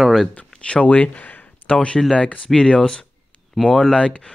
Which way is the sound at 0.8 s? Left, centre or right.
Left.